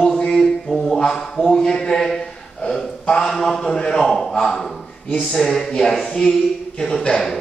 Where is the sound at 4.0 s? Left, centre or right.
Centre.